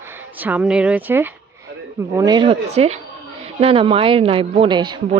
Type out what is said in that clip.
সামনে রয়েছে বোনের হচ্ছে, না না মায়ের নয়, বোনের।